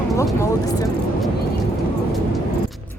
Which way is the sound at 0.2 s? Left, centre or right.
Centre.